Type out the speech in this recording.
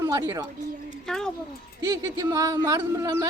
மாறிடும். தீ கத்தி மாறுதும் இல்லாமல்.